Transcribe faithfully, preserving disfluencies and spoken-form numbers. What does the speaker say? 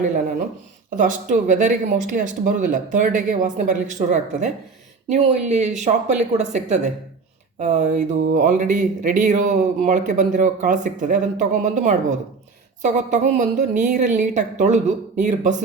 ನಾನು. ಅದು ಅಷ್ಟು ವೆದರಿಗೆ ಮೋಸ್ಟ್ಲಿ ಅಷ್ಟು ಬರೋದಿಲ್ಲ, ಥರ್ಡ್ ಡೇಗೆ ವಾಸನೆ ಬರಲಿಕ್ಕೆ ಶುರು ಆಗ್ತದೆ. ನೀವು ಇಲ್ಲಿ ಶಾಪಲ್ಲಿ ಕೂಡ ಸಿಗ್ತದೆ, ಇದು ಆಲ್ರೆಡಿ ರೆಡಿ ಇರೋ ಮೊಳಕೆ ಬಂದಿರೋ ಕಾಳು ಸಿಗ್ತದೆ, ಅದನ್ನು ತೊಗೊಂಬಂದು ಮಾಡ್ಬೋದು. ಸೊ ತೊಗೊಂಬಂದು ನೀರಲ್ಲಿ ನೀಟಾಗಿ ತೊಳೆದು ನೀರು ಬಸಿದು.